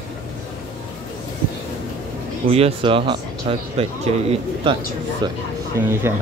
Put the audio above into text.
5月12号，台北捷运淡水信义线。